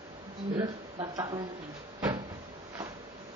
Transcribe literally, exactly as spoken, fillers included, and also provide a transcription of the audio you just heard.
Yeah. Batak na.